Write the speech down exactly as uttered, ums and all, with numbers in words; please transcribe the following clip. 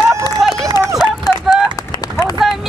Vous voyez mon chum de gars, vos amis.